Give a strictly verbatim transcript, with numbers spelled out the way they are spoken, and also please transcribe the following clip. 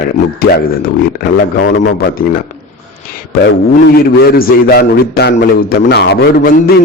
முக்தி ஆகுது அந்த உயிர். நல்லா கவனமாக பார்த்தீங்கன்னா, இப்போ ஊனுயிர் வேறு செய்தான் உழித்தான் மலை உத்தம்னா அவர் வந்து.